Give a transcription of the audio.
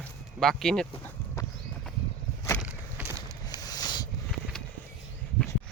બાકી નથી.